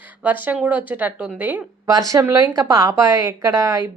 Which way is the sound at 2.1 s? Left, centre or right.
Right.